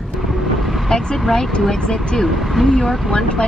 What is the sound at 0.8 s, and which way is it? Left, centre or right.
Speech, centre.